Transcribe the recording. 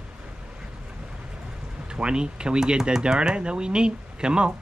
20. Can we get the dirty that we need? Come on.